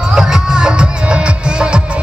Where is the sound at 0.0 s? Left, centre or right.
Centre.